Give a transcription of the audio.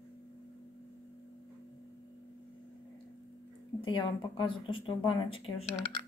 Это я вам показываю то, что у баночки уже.